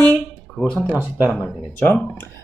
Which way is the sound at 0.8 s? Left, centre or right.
Right.